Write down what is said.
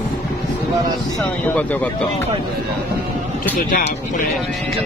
素晴らしい。よかったよかった。ちょっとじゃあこれ。